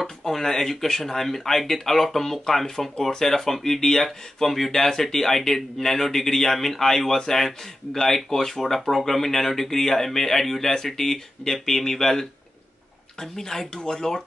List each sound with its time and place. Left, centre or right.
0.3 s speech: centre